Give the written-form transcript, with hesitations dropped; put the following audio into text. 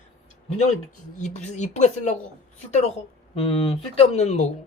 문장을 이쁘게 쓰려고 쓸데없는 뭐.